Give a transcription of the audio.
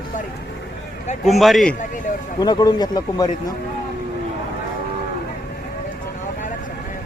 कुंभारी. कुणाकडून घेतला कुंभारीतनं?